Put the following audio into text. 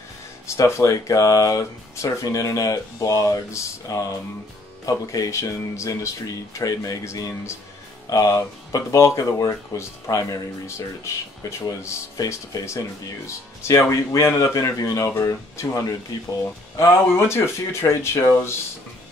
Stuff like surfing internet, blogs, publications, industry trade magazines. But the bulk of the work was the primary research, which was face-to-face interviews. So yeah, we ended up interviewing over 200 people. We went to a few trade shows.